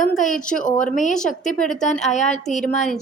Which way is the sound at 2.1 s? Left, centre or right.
Left.